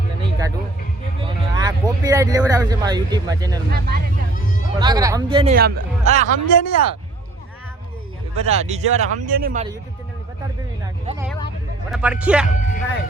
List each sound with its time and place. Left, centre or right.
0.2 s music: centre
1.2 s speech: centre
3.7 s speech: right
4.8 s speech: centre
6.5 s speech: left
8.4 s speech: right
11.0 s speech: centre
11.9 s speech: centre
12.5 s speech: left